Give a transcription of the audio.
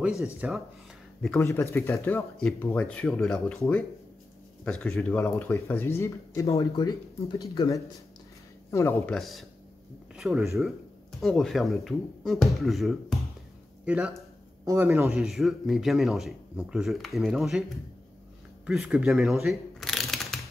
Etc. Mais comme j'ai pas de spectateur, et pour être sûr de la retrouver, parce que je vais devoir la retrouver face visible, et ben on va lui coller une petite gommette. Et on la replace sur le jeu, on referme le tout, on coupe le jeu, et là, on va mélanger le jeu, mais bien mélangé. Donc le jeu est mélangé, plus que bien mélangé.